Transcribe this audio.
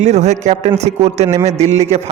দিল্লির হয়ে ক্যাপ্টেন্সি করতে নেমে দিল্লিকে